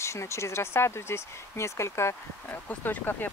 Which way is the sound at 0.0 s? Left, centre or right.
Left.